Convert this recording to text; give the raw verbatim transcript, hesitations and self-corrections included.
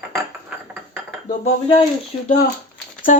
Добавляю сюди, це.